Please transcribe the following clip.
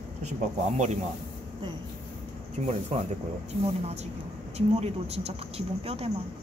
초심 받고 앞머리만. 네. 뒷머리는 손 안 댔고요. 뒷머리는 아직이요. 뒷머리도 진짜 딱 기본 뼈대만.